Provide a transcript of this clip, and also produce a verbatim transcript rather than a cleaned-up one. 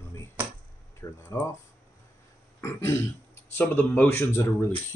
Let me turn that off. Some of the motions that are really